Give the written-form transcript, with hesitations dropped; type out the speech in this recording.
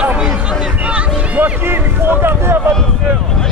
Joachim, il faut regarder avant de faire.